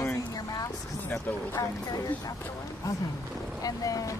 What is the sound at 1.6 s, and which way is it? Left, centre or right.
Speech, left.